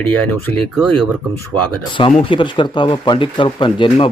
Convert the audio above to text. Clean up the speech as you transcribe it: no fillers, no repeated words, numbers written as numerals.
Media ന്യൂസിലേക്ക് ഏവർക്കും സ്വാഗതം. സാമൂഹ്യ പരിഷ്കർത്താവ് പണ്ഡിറ്റ് കറുപ്പൻ.